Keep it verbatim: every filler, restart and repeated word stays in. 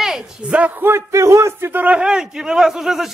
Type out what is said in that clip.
Заходьте, гості дорогенькі, ми вас уже.